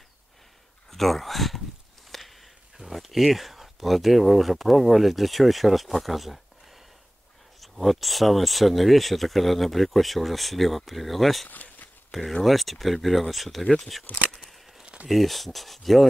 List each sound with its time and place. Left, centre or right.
0.8 s speech: centre
2.0 s a sound: centre
2.8 s speech: centre
7.6 s speech: centre
11.4 s a sound: left
12.1 s speech: centre
15.0 s speech: centre